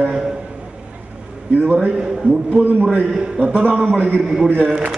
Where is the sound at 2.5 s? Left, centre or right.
Right.